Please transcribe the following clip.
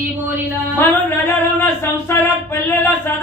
बोलिला. म्हणून राजा रावणा संसारात पडलेला.